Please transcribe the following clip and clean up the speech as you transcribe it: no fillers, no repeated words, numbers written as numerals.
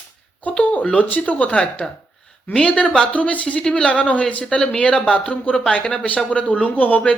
কত লজ্জিত কথা একটা। মেয়েদের বাথরুমে সিসিটিভি লাগানো হয়েছে, তাহলে মেয়েরা বাথরুম করে পায়খানা পেশাব করে তো উলঙ্গ হবে।